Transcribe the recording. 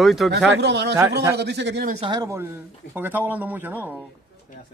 Visto Eso es broma, ¿no? Eso es broma lo que tú dices que tiene mensajero porque está volando mucho, ¿no?